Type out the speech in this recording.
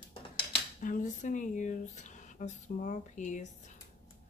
I'm just gonna use a small piece.